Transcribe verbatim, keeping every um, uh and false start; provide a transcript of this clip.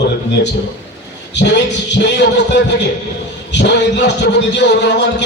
করে নিয়েছিল। সেই সেই অবস্থায় থেকে শহীদ রাষ্ট্রপতি জিয়াউর রহমানকে।